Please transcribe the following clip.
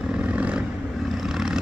(no speech)